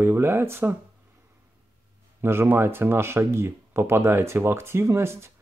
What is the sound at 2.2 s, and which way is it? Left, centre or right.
Speech, right.